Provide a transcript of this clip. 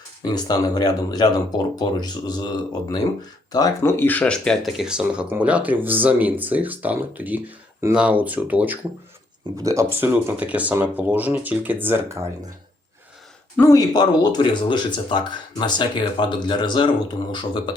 Він стане рядом поруч з одним. Так, ну і ще ж 5 таких самих акумуляторів взамін цих стануть тоді на оцю точку. Буде абсолютно таке саме положення, тільки дзеркальне. Ну і пару отворів залишиться так, на всякий випадок для резерву, тому що випадки.